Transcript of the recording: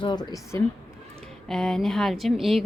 Zor isim. Nihal'cim iyi.